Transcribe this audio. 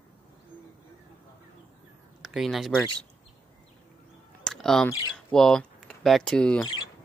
Very nice birds. Well, back to